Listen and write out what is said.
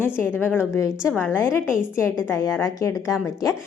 ചേരുവകൾ ഉപയോഗിച്ച് വളരെ ടേസ്റ്റി ആയിട്ട് തയ്യാറാക്കിയെടുക്കാൻ പറ്റിയ